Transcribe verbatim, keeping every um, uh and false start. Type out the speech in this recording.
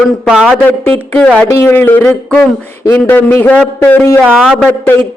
உன் பாதத்திற்கு அடியில் இருக்கும் இந்த மிக பெரிய ஆபத்தை.